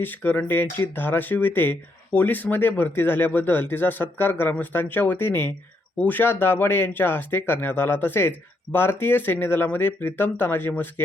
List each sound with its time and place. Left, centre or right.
0.0 s speech: left